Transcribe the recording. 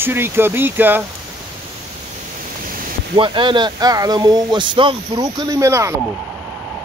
أشرك بك وأنا أعلم واستغفرك لما أعلم.